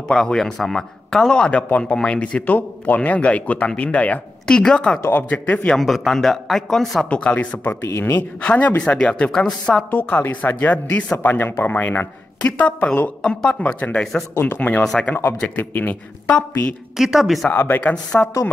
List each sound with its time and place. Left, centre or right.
0.1 s a man's voice: centre
5.8 s speech: centre
7.1 s a man's voice: centre
9.8 s a man's voice: left
14.8 s a man's voice: centre
15.4 s speech: left
16.9 s speech: centre
17.5 s a man's voice: left